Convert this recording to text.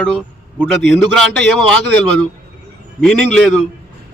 గుడ్ల ఎందుకురా అంటే ఏమో మాకు తెలియదు, మీనింగ్ లేదు.